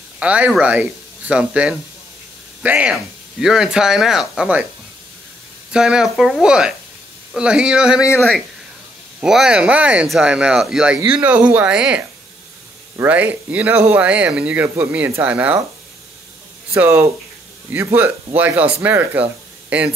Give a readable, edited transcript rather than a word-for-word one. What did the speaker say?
I write something, bam, you're in timeout. I'm like, timeout for what? Like, you know what I mean? Like, why am I in timeout? You're like, you know who I am, right? You know who I am, and you're going to put me in timeout? So you put Wyckoff's America in